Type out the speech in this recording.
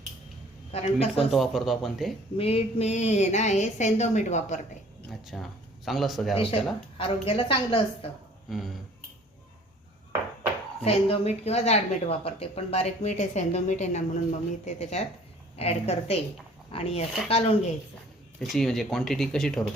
कारण कसं मीठ कोणतं वापरतो आपण ते? मीठ मी हे ना हे सेंदो मीठ वापरते. अच्छा, चांगलं असतं ते आरोग्याला. आरोग्याला चांगलं असतं. सेंदो मीठ किंवा जाड मीठ वापरते, पण बारीक मीठ आहे, सेंदो मीठ आहे ना, म्हणून मग मी ते त्याच्यात ॲड करते आणि असं कालवून घ्यायचं. त्याची म्हणजे क्वांटिटी कशी ठरवतो?